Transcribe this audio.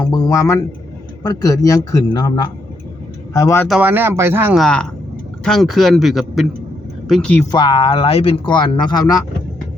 เบิ่งว่ามันเกิดอิหยังขึ้นเนาะครับเนาะ ให้ว่าแต่ว่าแนมไปทางเขื่อนพี้ก็เป็นขี้ฝ้าไหลเป็นก้อนนะครับเนาะ